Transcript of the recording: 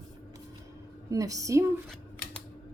Не всім.